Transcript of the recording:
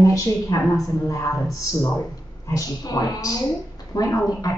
Make sure you count nice and loud and slow as you point. Point on the